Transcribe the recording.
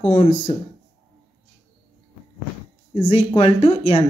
Cones is equal to N.